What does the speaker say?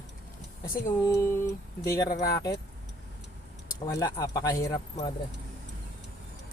Kasi kung hindi ka raraket, wala, apakahirap mga dre.